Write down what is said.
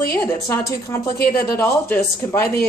it. It's not too complicated at all. Just combine the